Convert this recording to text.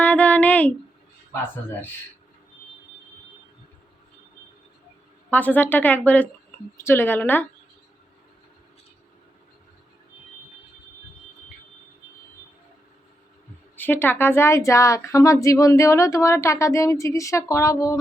মায়া দয়া নেই। 5,000। 5,000 টাকা একবারে চলে গেল না? সে টাকা যায় যাক, আমার জীবন দিয়ে হলেও তোমার টাকা দিয়ে আমি চিকিৎসা করাবো।